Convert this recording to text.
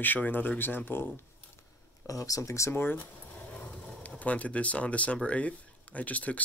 Me show you another example of something similar. I planted this on December 8th. I just took